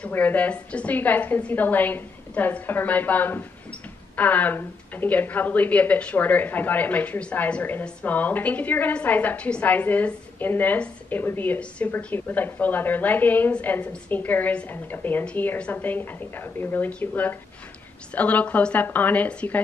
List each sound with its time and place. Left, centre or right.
0.0 s speech: left